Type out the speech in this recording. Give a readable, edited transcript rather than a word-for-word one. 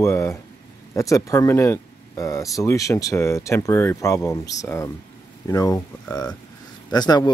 That's a permanent solution to temporary problems. You know, that's not what